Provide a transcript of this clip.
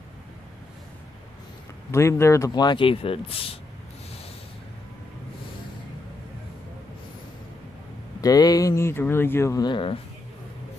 I believe they're the black aphids. They need to really get over there.